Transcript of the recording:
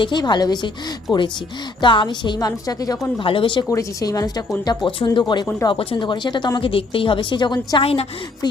দেখেই ভালোবেসে করেছি। তো আমি সেই মানুষটাকে যখন ভালোবেসে করেছি, সেই মানুষটা কোনটা পছন্দ করে কোনটা অপছন্দ করে সেটা তো আমাকে দেখতেই হবে। সে যখন চায় না ফ্রি।